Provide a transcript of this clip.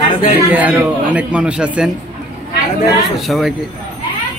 এদিকে আরো অনেক মানুষ আছেন, সবাইকে।